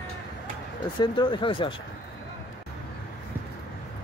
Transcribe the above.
El centro, deja que se vaya.